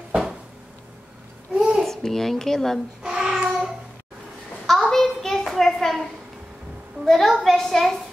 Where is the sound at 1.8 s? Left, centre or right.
Centre.